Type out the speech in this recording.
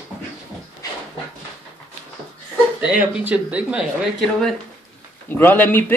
Damn, pinche Big Mac. A ver, quiero ver. Growl at me,